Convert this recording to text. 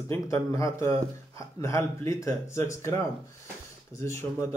Ding, dann hat er ein halb Liter, 6 Gramm. Das ist schon mal.